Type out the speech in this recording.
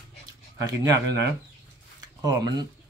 หากินยากเลยนะ เพราะว่ามัน